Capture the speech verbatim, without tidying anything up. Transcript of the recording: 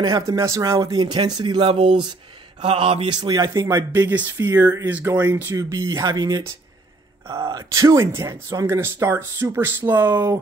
Gonna have to mess around with the intensity levels. Uh, obviously, I think my biggest fear is going to be having it uh, too intense. So I'm gonna start super slow.